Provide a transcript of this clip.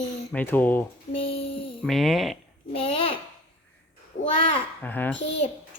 ไม่โท เม แม้ แม้ว่า อ่าฮะ เทพ